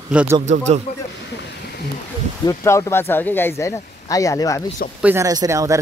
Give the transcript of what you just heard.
ल जाउँ जाउँ जाउँ। यो ट्राउट माछा हो कि गाइज होइन, आइहाल्यौँ हामी सबैजना यसरी आउँदा।